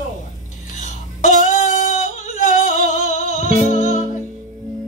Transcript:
Oh Lord.